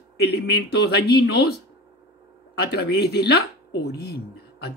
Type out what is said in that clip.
Elementos dañinos a través de la orina.